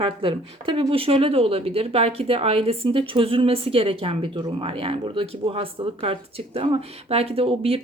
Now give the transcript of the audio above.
Kartlarım. Tabii bu şöyle de olabilir. Belki de ailesinde çözülmesi gereken bir durum var. Yani buradaki bu hastalık kartı çıktı ama belki de o bir